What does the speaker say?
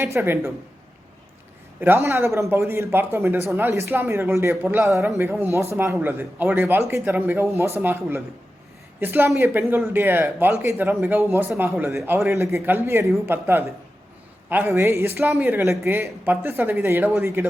முன்னேற்ற வேண்டும். ராமநாதபுரம் பகுதியில் பார்த்தோம் என்று சொன்னால் இஸ்லாமியர்களுடைய பொருளாதாரம் மிகவும் மோசமாக உள்ளது. அவருடைய வாழ்க்கை தரம் மிகவும் மோசமாக உள்ளது. இஸ்லாமிய பெண்களுடைய வாழ்க்கை தரம் மிகவும் மோசமாக உள்ளது. அவர்களுக்கு கல்வி அறிவு பத்தாது. ஆகவே இஸ்லாமியர்களுக்கு 10% இடஒதுக்கீடு.